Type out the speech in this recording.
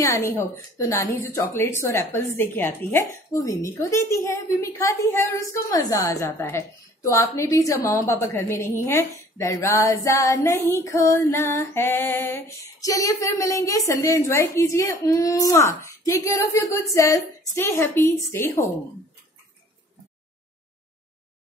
आनी हो तो नानी जो चॉकलेट्स और एप्पल्स लेके आती है वो विमी को देती है, विमी खाती है और उसको मजा आ जाता है। तो आपने भी जब मामा पापा घर में नहीं है दरवाजा नहीं खोलना है। चलिए फिर मिलेंगे, संडे एंजॉय कीजिए। Take care of your good self, stay happy, stay home.